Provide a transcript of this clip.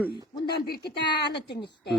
Bundan bir iki daha alırsın işte.